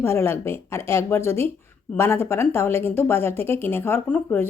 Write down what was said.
ভালো লাগবে। আর একবার যদি বানাতে পারেন তাহলে কিন্তু বাজার থেকে কিনে খাওয়ার কোনো প্রয়োজন।